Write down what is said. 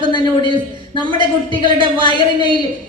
Noodles നമ്മുടെ കുട്ടികളുടെ വയറിനെ.